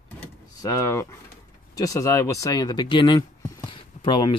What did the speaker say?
So, just as I was saying at the beginning, the problem is